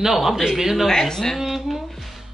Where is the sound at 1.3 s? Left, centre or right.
Centre.